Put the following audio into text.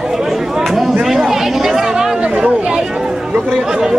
Yo creía que se